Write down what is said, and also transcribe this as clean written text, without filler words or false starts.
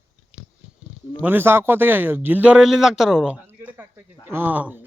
ಬನ್ನಿ ಸಾಕೋತಿಗೆ ಜಿಲ್ದವ್ರು ಎಲ್ಲಿಂದ ಹಾಕ್ತಾರೆ ಅವರು? ಹಾಂ.